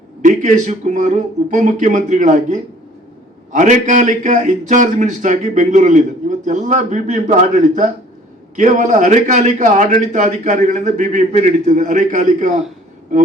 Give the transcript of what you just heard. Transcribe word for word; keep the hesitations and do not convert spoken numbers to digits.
D K Shivakumar ಉಪಮುಖ್ಯಮಂತ್ರಿಗಳಾಗಿ ಅರೆಕಾಲಿಕ incharge minister ಆಗಿ ಬೆಂಗಳೂರಲ್ಲಿದ್ದಾರೆ. ಇವತ್ತೆಲ್ಲ B B M P ಆಡಳಿತ ಕೇವಲ ಅರೆಕಾಲಿಕ ಆಡಳಿತಾಧಿಕಾರಿಗಳಿಂದ B B M P ನಡೀತದೆ. ಅರೆಕಾಲಿಕ.